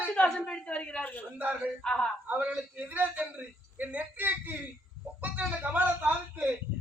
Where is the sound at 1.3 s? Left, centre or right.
Right.